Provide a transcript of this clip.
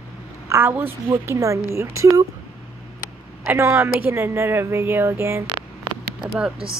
I was looking on YouTube. I know I'm making another video again about this.